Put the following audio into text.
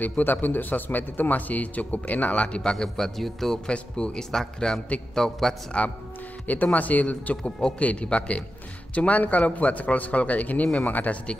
Tapi untuk sosmed itu masih cukup enak lah dipakai buat YouTube, Facebook, Instagram, TikTok, WhatsApp. Itu masih cukup oke dipakai. Cuman kalau buat scroll-scroll kayak gini memang ada sedikit.